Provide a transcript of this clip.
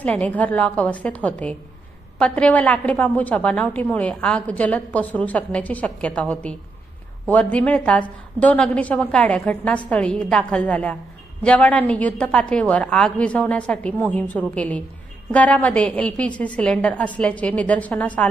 असल्याने घर लॉक अवस्थेत होते. पत्रे व लाकडी बांबूच्या बनावटीमुळे आग जलद पसरू शकण्याची शक्यता होती. वर्दी मिळताच दोन अग्निशमक गाड्या घटनास्थळी दाखल झाल्या. जवानांनी युद्ध पातळीवर आग विझवण्यासाठी मोहीम सुरू केली. घरामध्ये LPG cylinder असल्याचे निदर्शनास आले.